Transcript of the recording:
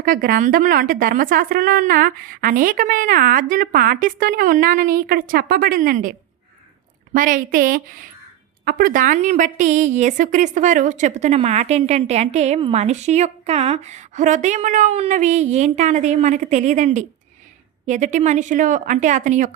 గ్రంథంలో అంటే ధర్మశాస్త్రంలో ఉన్న అనేకమైన ఆజ్ఞలు పాటిస్తూనే ఉన్నానని ఇక్కడ చెప్పబడిందండి. మరి అయితే అప్పుడు దాన్ని బట్టి యేసుక్రీస్తు వారు చెబుతున్న మాట ఏంటంటే, అంటే మనిషి యొక్క హృదయంలో ఉన్నవి ఏంటన్నది మనకు తెలియదండి. ఎదుటి మనిషిలో అంటే అతని యొక్క